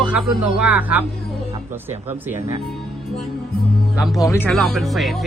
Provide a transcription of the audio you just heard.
ครับรุ่นโนวาครับครับลดเสียงเพิ่มเสียงเนี่ย ลำโพงที่ใช้ลองเป็นเฟส